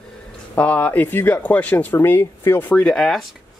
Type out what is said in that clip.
If you've got questions for me, feel free to ask.